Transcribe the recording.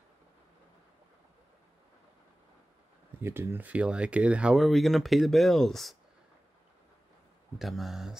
You didn't feel like it. How are we gonna pay the bills? Dumbass.